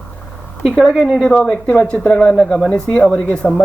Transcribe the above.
ಈ ಕೆಳಗೆ ನೀಡಿರುವ ವ್ಯಕ್ತಿಗಳ ಚಿತ್ರಗಳನ್ನು ಗಮನಿಸಿ ಅವರಿಗೆ ಸಂಬಂಧ.